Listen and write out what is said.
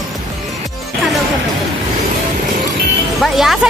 या.